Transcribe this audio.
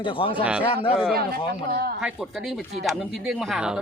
เจ้าของส่องแซมเด้อไปเบิ่งเจ้าของหมด ให้กดกระดิ่งเป็นสีดำน้ำที่เด้งมาหา ครับ